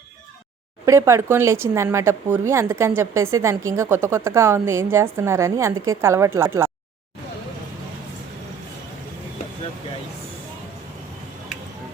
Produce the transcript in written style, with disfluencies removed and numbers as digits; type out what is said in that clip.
ఇప్పుడే పడుకొని లేచిందనమాట పూర్వి. అందుకని చెప్పేసి దానికి ఇంకా కొత్త కొత్తగా ఉంది ఏం చేస్తున్నారని, అందుకే కలవట్లా. What's up, guys?